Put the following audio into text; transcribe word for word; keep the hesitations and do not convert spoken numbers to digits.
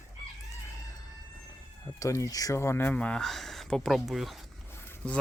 А то нічого нема. Попробую.